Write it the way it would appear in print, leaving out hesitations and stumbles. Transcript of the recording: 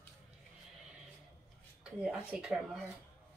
Cause I take care of my hair.